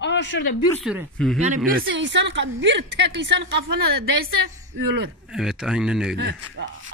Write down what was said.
Aa şurada bir sürü. Yani bir insan, bir tek insan kafana değse ölür. Evet, aynen öyle.